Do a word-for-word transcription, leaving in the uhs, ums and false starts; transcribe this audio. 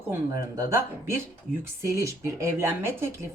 Konularında da bir yükseliş, bir evlenme teklifi.